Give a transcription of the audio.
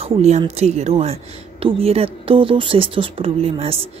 Julián Figueroa tuviera todos estos problemas.